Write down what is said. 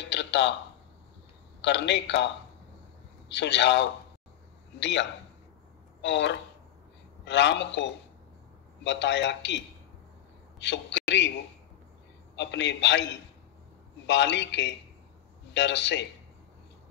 मित्रता करने का सुझाव दिया और राम को बताया कि सुग्रीव अपने भाई बाली के डर से।